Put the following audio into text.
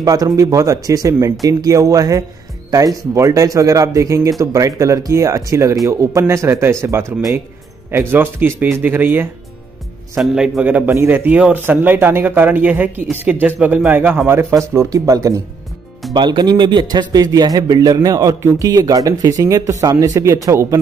Bathroom भी बहुत अच्छे से मेंटेन किया हुआ है। Tiles, wall tiles वगैरह आप देखेंगे तो ब्राइट कलर की है, अच्छी लग रही है, ओपननेस रहता है इससे बाथरूम में। एक एग्जॉस्ट की स्पेस दिख रही है, सनलाइट वगैरह बनी रहती है। और सनलाइट आने का कारण यह है कि इसके जस्ट बगल में आएगा हमारे फर्स्ट फ्लोर की बालकनी। बालकनी में भी अच्छा स्पेस दिया है बिल्डर ने, और क्योंकि ये गार्डन फेसिंग है तो सामने से भी अच्छा ओपन।